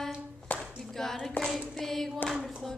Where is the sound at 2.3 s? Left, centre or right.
Centre.